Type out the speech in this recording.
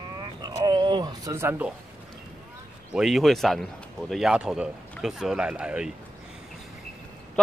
哦，神闪躲，唯一会闪我的丫头的就只有奶奶而已。